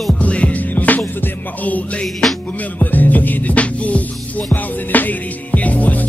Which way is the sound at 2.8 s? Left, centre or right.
Left.